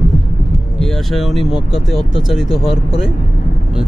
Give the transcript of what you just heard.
এই আশায় উনি মক্কাতে অত্যাচারিত হওয়ার পরে।